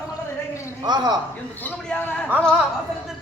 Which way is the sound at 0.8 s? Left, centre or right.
Right.